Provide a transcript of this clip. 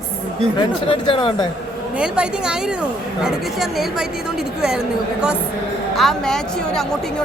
Tension അടിച്ചാണോ വേണ്ടേ? Nail biting ആയിരുന്നു. ഇടയ്ക്ക് വെച്ച് ഞാൻ നെയിൽ ബൈറ്റ് ചെയ്തുകൊണ്ടിരിക്കുവായിരുന്നു, because ആ മാച്ച് ഒരു അങ്ങോട്ടും ഇങ്ങോട്ടും.